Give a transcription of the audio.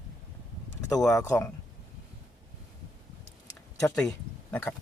ตัวของ ชัสซีนะครับ